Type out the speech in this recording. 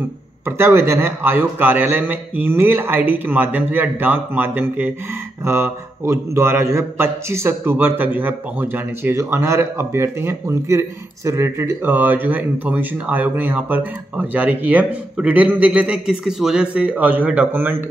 प्रत्यावेदन है आयोग कार्यालय में ईमेल आईडी के माध्यम से या डाक माध्यम के द्वारा जो है 25 अक्टूबर तक जो है पहुंच जानी चाहिए। जो अनर्ह अभ्यर्थी हैं उनके से रिलेटेड जो है इंफॉर्मेशन आयोग ने यहाँ पर जारी की है। तो डिटेल में देख लेते हैं किस किस वजह से जो है डॉक्यूमेंट।